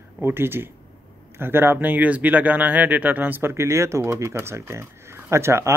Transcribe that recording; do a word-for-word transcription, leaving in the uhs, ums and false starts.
O T G. अगर आपने U S B लगाना है डेटा ट्रांसफ़र के लिए तो वो भी कर सकते हैं। अच्छा।